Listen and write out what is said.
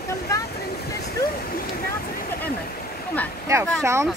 Gaan we water in de fles doen? Hier water in de emmer. Kom maar. Ja, of zand.